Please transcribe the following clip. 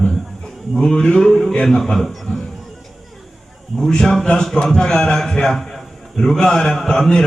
ഗുരു എന്ന പദം. ഗുശബ്ദസ്ത്വന്ധകാരാഖ്യ രുകാര തന്നിര.